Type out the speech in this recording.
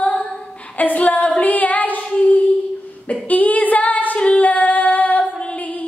As lovely as she, but isn't she lovely?